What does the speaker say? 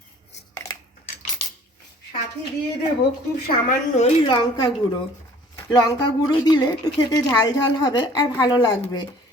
সাথে দিয়ে দেব খুব সামান্যই লঙ্কা গুঁড়ো। লঙ্কা গুঁড়ো দিলে একটু খেতে ঝাল ঝাল হবে আর ভালো লাগবে।